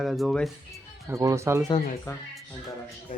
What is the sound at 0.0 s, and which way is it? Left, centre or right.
Speech, centre.